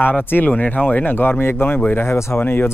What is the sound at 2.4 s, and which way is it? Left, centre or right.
Speech, left.